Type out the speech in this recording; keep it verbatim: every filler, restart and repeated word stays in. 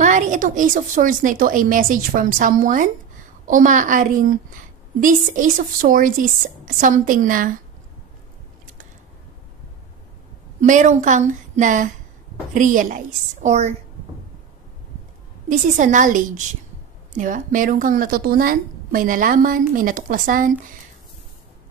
Maaaring itong Ace of Swords na ito ay message from someone, o maaaring this Ace of Swords is something na meron kang na-realize or this is a knowledge. Di ba? Meron kang natutunan, may nalaman, may natuklasan.